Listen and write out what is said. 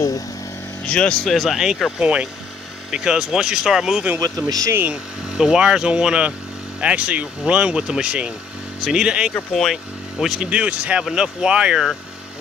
Just as an anchor point, because once you start moving with the machine, the wires don't want to actually run with the machine. So you need an anchor point. And what you can do is just have enough wire.